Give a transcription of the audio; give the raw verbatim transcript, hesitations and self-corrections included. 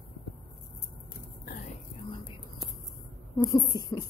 All right, come on, baby.